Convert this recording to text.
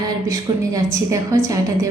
আর biscuit নিয়ে যাচ্ছি। দেখো চাটা।